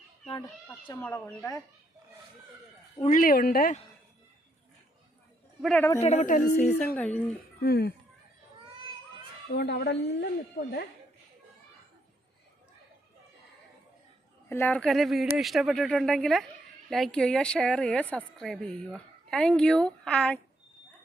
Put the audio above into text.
ദാണ്ട് പച്ചമുളകുണ്ട്, ഉള്ളിയുണ്ട്. ഇവിടെ ഇടപെട്ട് ഇടപെട്ട് സീസൺ കഴിഞ്ഞു. അതുകൊണ്ട് അവിടെ എല്ലാം നിൽപ്പുണ്ട്. എല്ലാവർക്കും എന്റെ വീഡിയോ ഇഷ്ടപ്പെട്ടിട്ടുണ്ടെങ്കിൽ ലൈക്ക് ചെയ്യുക, ഷെയർ ചെയ്യുക, സബ്സ്ക്രൈബ് ചെയ്യുക. Thank you. Hi.